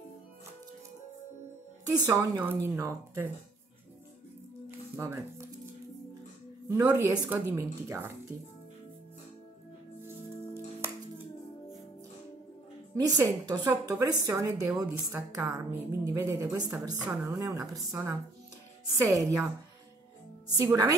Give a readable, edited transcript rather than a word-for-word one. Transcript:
Ti sogno ogni notte. Vabbè. Non riesco a dimenticarti. Mi sento sotto pressione e devo distaccarmi. Quindi vedete, questa persona non è una persona seria. Sicuramente.